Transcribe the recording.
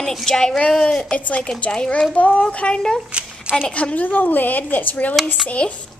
And it's like a gyro ball, kind of. And it comes with a lid that's really safe.